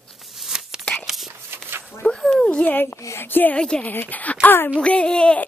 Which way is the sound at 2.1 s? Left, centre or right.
Centre.